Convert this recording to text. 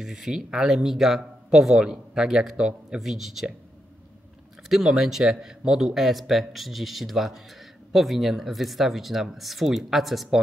Wi-Fi, ale miga powoli, tak jak to widzicie. W tym momencie moduł ESP32 powinien wystawić nam swój access point.